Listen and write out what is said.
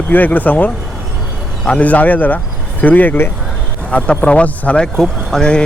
पिऊया इकडे समोर आणि जाऊया जरा फिरूया इकडे. आता प्रवास झाला आहे खूप आणि.